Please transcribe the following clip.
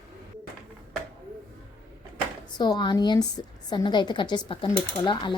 So onions సన్నగా అయితే cut చేసి పక్కన పెట్టుకోవాలా.